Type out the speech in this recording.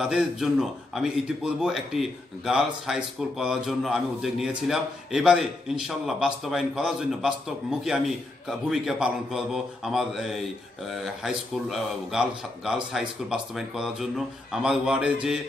তাদের জন্য আমি ইতিপূর্বে একটি girls high school করার জন্য আমি উদ্যোগ নিয়েছিলাম। এবারে ইনশাল্লাহ বাস্তবায়ন করার জন্য বাস্তবমুখী আমি ভূমিকা পালন করব আমার এই high school girls high school বাস্তবায়ন করার জন্য। আমার ওয়ার্ডের যে